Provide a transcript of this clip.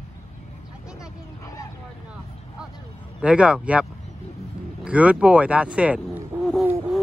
I think I didn't do that hard enough. Oh, there we go. There you go. Yep. Good boy. That's it.